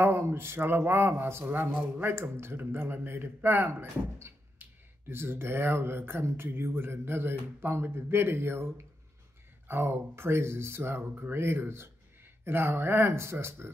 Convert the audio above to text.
Shalom, assalamu alaikum to the melanated family. This is the Elder coming to you with another informative video. All praises to our creators and our ancestors.